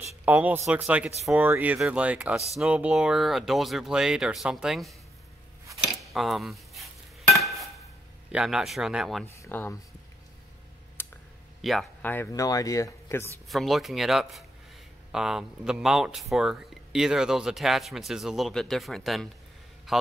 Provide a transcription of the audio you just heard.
Almost looks like it's for either like a snowblower, a dozer blade, or something. Yeah, I'm not sure on that one. Yeah, I have no idea, because from looking it up, the mount for either of those attachments is a little bit different than how